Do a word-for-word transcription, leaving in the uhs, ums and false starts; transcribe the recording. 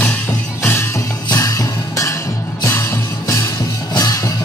(no speech)